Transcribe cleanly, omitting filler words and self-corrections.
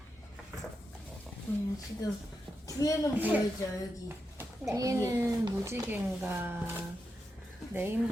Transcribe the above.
지금 뒤에는 보이죠, 여기. 뒤에는 무지개인가 레인보우.